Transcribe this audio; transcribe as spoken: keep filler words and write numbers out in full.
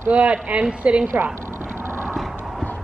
Good, and sitting trot.